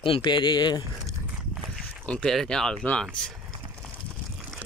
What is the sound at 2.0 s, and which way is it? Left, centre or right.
Speech, centre.